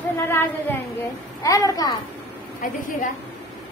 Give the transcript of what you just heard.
नाराज हो जाएंगे। ए लड़का, देखिएगा।